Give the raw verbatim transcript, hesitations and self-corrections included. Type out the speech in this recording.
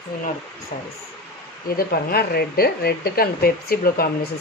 இன்னொரு சாரீஸ் இது பாருங்கள், ரெட்டு ரெட்டுக்கு அந்த Pepsi blue combination.